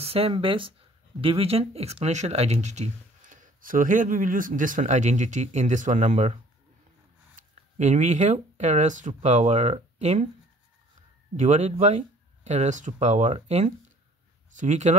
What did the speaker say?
Same base division exponential identity. So here we will use this one identity in this one number. When we have a raised to power m divided by a raised to power n, so we can